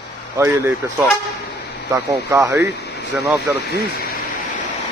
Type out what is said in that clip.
Olha ele aí, pessoal. Tá com o carro aí, 19015.